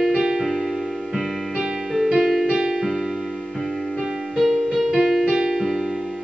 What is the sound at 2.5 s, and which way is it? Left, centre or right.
Music, centre.